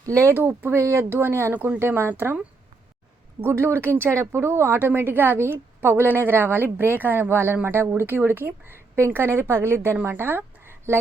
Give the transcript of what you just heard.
లేదు ఉప్పు వేయొద్దు అని అనుకుంటే మాత్రం గుడ్లు ఉడికించేటప్పుడు ఆటోమేటిక్గా అవి పగులు అనేది రావాలి, బ్రేక్ అవ్వాలన్నమాట. ఉడికి ఉడికి పెంకు అనేది పగిలిద్ది అనమాట.